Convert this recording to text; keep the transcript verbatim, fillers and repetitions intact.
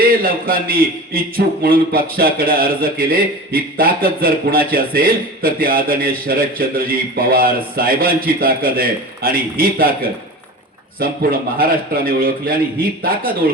लोकांनी इच्छुक म्हणून पक्षाकडे अर्ज केले. ही ताकद जर कुणाची असेल तर ती आदरणीय शरदचंद्रजी पवार साहेबांची ताकद आहे आणि ही ताकद संपूर्ण महाराष्ट्राने ओळखली आणि ही ताकद ओळख.